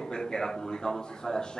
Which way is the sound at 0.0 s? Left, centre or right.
Left.